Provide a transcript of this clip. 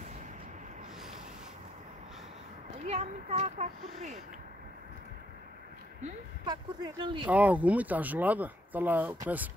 Ali há muita água a correr. Para correr ali. Há alguma e está gelada. Está lá, parece.